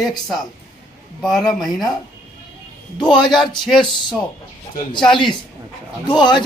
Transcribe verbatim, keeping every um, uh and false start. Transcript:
एक साल बारह महीना दो हजार छः सौ चालीस, दो।